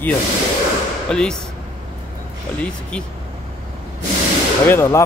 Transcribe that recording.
Aqui, ó. Olha isso. Olha isso aqui. Tá vendo? Lá.